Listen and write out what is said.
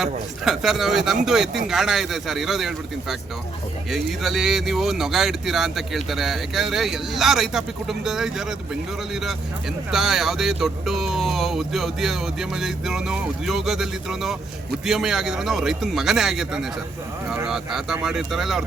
Sir, ನಾವು ನಮ್ದು ಎತ್ತಿನ ಗಾಣ ಇದೆ ಸರ್. ಇರೋದು ಹೇಳ್ಬಿಡ್ತೀನಿ ಫ್ಯಾಕ್ಟು. ಇದರಲ್ಲಿ ನೀವು ನೊಗ ಇಡ್ತೀರಾ ಅಂತ ಕೇಳ್ತಾರೆ. ಯಾಕೆಂದ್ರೆ ಎಲ್ಲ ರೈತಾಪಿ ಕುಟುಂಬದ ಇದಾರೆ. ಬೆಂಗಳೂರಲ್ಲಿ ಇರೋ ಎಂಥ ಯಾವುದೇ ದೊಡ್ಡ ಉದ್ಯಮದಲ್ಲಿದ್ರು, ಉದ್ಯೋಗದಲ್ಲಿದ್ರು, ಉದ್ಯಮಿ ಆಗಿದ್ರು ಅವ್ರು ರೈತನ ಮಗನೇ ಆಗಿರ್ತಾನೆ ಸರ್. ಅವ್ರ ತಾತ ಮಾಡಿರ್ತಾರೆ ಇಲ್ಲ ಅವ್ರ.